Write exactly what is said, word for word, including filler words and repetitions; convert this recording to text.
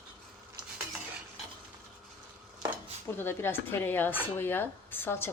Burada da biraz tereyağı, sıvı yağ, salça.